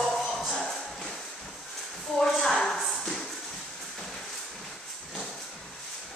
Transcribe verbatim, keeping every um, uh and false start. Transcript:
Hop, hop, turn. Four times.